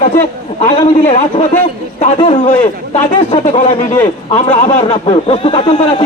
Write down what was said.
আছে। আগামী দিনে রাজপথে তাদের হয়ে তাদের সাথে গলা মিলিয়ে আমরা আবার নামবো। প্রস্তুত আছেন তো নাকি?